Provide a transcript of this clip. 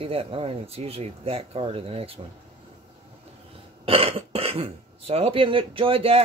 See that line? It's usually that car to the next one. So I hope you enjoyed that.